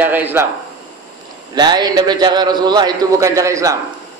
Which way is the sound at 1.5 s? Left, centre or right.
Centre.